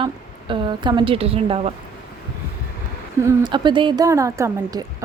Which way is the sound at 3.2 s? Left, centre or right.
Centre.